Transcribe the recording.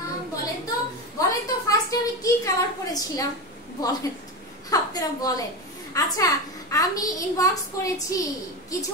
বলেন তো, বলেন তো ফার্স্টে আমি কি কালার পরেছিলাম বলেন, আপনারা বলেন। আচ্ছা, আমি ইনবক্স করেছি কিছু।